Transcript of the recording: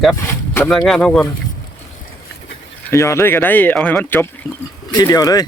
กลับสำนักงานเฮาก่อน หยอดเลยก็ได้ เอาให้มันจบทีเดียวเลย